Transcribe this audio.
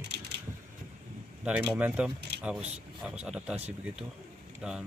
Dari momentum harus adaptasi begitu dan.